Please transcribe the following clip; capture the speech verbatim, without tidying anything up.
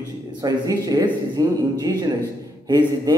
Só existe esses indígenas residentes.